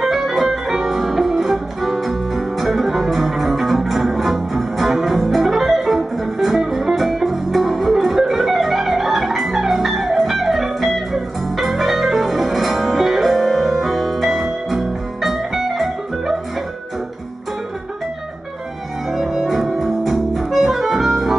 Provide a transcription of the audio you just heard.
(no speech)